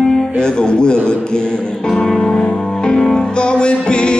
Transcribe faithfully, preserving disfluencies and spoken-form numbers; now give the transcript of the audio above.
Ever will again. I thought we'd be.